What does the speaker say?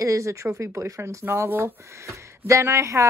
It is a Trophy Boyfriend's novel. Then I have